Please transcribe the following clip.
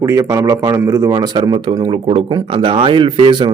கூடிய பளபளப்பான மிருதுவான சருமத்தை வந்து உங்களுக்கு கொடுக்கும். அந்த ஆயில் ஃபேஸை.